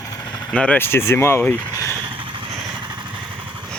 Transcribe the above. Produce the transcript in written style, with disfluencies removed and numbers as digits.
Нарешті зимовий.